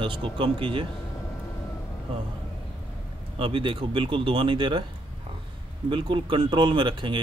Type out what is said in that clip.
उसको कम कीजिए। हाँ, अभी देखो बिल्कुल धुआं नहीं दे रहा है, बिल्कुल कंट्रोल में रखेंगे।